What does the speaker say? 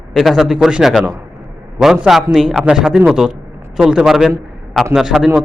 এই কাজটা তুই করিস না কেন। বরঞ্চ আপনি আপনার স্বাধীন মতো চলতে পারবেন, আপনার স্বাধীন মতো।